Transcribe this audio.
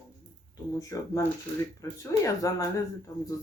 Тому що в мене чоловік працює, а за аналізи там за.